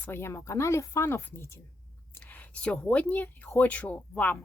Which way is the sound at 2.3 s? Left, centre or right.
Centre.